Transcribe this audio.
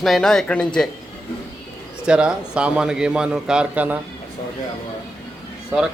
అయినా ఇక్కడి నుంచే ఇచ్చారా సామాను గీమాను కార్ఖానా. సొరకాయ.